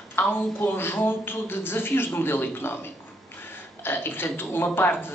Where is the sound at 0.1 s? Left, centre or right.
Left.